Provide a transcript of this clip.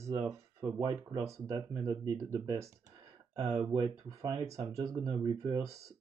Of white color, so that may not be the best way to find it. So I'm just gonna reverse.